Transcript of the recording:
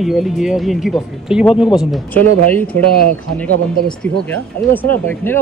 ये वाली, ये और ये इनकी कॉफ़ी, तो ये बहुत मेरे को पसंद है। चलो भाई थोड़ा खाने का बंदोबस्ती हो गया, अभी बस थोड़ा बैठने का।